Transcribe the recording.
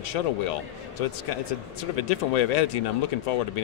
Shuttlewheel. So it's a sort of a different way of editing. I'm looking forward to being